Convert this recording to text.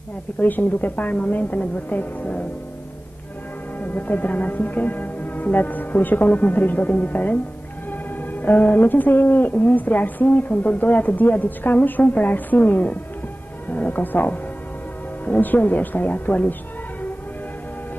Ja, pikërisht jemi duke parë momente me të vërtetë dramatike, të cilat kur i shikon nuk mund të rrish dot indiferent. Meqenëse jeni ministri i Arsimit, unë do të doja të dija diçka më shumë për arsimin në Kosovë. Në ç'gjendje është ai aktualisht?